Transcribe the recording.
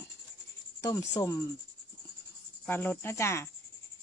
ต้มส้ม ปลารสนะจ้า